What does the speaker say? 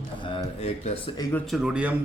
আর একটা আছে, এইগুলো হচ্ছে রোডিয়াম।